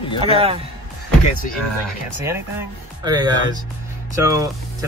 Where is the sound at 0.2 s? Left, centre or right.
Right.